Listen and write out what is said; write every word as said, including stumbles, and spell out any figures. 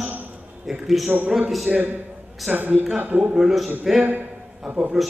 Εκπυρσοκρότησε ξαφνικά το όπλο ενός ιππέα από.